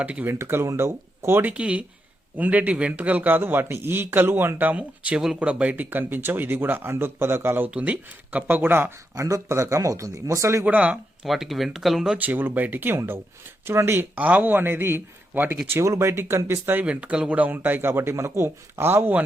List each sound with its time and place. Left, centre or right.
0.0 s speech: centre
0.3 s speech: right
1.5 s speech: centre
9.1 s speech: right
10.7 s speech: centre
11.2 s speech: centre
12.2 s speech: right
14.2 s speech: centre
16.8 s speech: centre